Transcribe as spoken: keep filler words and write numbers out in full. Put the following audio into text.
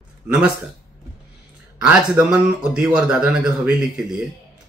नमस्कार। आज दमन और दीव और दादरा नगर हवेली के लिए।